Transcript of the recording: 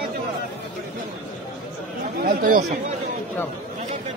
هلته یو.